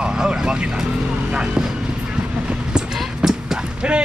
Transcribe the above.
好来，无要紧来，来，来，彼个。